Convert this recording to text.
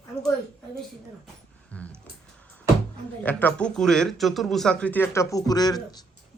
আমি কই, আমি বেশি না। একটা পুকুরের চতুর্ভুজ আকৃতি একটা পুকুরের।